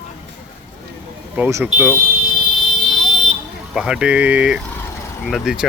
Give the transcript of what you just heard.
पाहू शकतो, पहाटे नदीच्या.